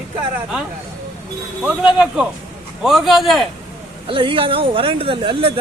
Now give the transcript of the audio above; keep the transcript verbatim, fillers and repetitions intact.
ಆ? ಹೋಗ್ಲೇಬೇಕು, ಹೋಗೋದೆ. ಅಲ್ಲ, ಈಗ ನಾವು ವರಂಡದಲ್ಲಿ ಅಲ್ಲೇ.